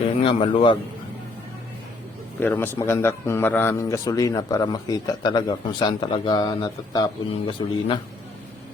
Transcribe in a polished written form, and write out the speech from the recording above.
Yun nga, maluwag. Pero mas maganda kung maraming gasolina para makita talaga kung saan talaga natatapon yung gasolina.